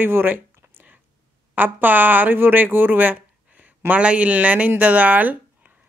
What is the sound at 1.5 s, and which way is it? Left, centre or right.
Speech, right.